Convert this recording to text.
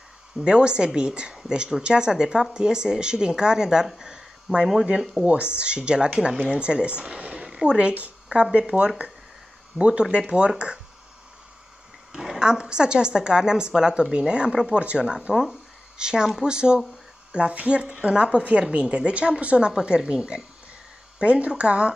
Deosebit, deci dulceața de fapt iese și din carne, dar mai mult din os și gelatina, bineînțeles. Urechi, cap de porc, buturi de porc. Am pus această carne, am spălat-o bine, am proporționat-o și am pus-o la fiert în apă fierbinte. De ce am pus-o în apă fierbinte? Pentru ca